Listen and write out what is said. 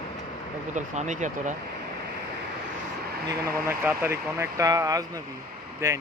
এক বোতল পানি খেয়ে তোরা। কোনো কোনো কাতারি কোনো একটা আজনবী দেয়নি।